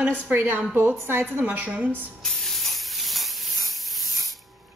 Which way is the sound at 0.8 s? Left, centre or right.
Right.